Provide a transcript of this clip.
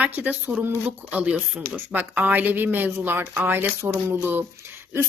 Belki de sorumluluk alıyorsundur. Bak, ailevi mevzular, aile sorumluluğu, üst